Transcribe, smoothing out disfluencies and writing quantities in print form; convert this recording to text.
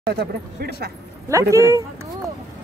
Lucky.